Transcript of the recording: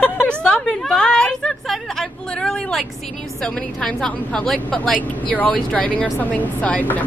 For stopping by. I'm so excited. I've literally seen you so many times out in public, but you're always driving or something, so I've never.